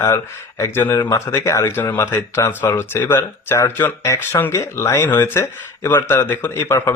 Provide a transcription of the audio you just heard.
আর একজনের মাথা থেকে আরেকজনের মাথায় ট্রান্সফার হচ্ছে। এবার চারজন একসঙ্গে লাইন হয়েছে। এবার তারা দেখুন এই পারফরমেন্স।